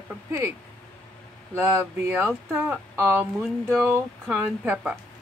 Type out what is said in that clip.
Peppa Pig. La Vuelta al Mundo con Peppa.